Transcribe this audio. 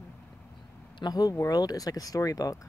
My whole world is like a storybook.